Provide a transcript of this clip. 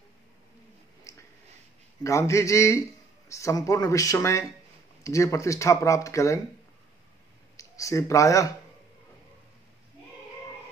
गांधी जी सम्पूर्ण विश्वमे जे प्रतिष्ठा प्राप्त कयलनि से प्रायः।